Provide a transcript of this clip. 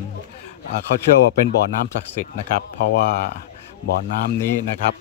เขาเชื่อว่าเป็นบ่อน้ำศักดิ์สิทธิ์นะครับ เพราะว่าบ่อน้ำนี้นะครับ